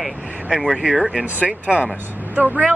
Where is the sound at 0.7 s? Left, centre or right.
Centre.